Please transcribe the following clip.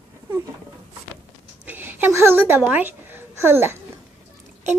Hem halı da var. Halı. En